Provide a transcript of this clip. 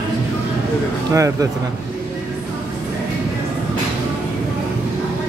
ஆ, எடுத்தாச்சுண்ணே.